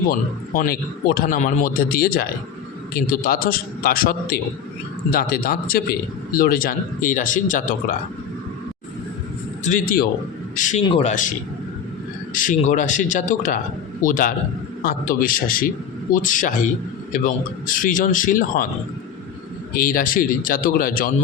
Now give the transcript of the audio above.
জীবন অনেক ওঠানামার মধ্যে দিয়ে যায়, কিন্তু তা সত্ত্বেও দাঁতে দাঁত চেপে লড়ে যান এই রাশির জাতকরা। তৃতীয়, সিংহ রাশি। সিংহ রাশির জাতকরা উদার, আত্মবিশ্বাসী, উৎসাহী এবং সৃজনশীল হন। এই রাশির জাতকরা জন্ম।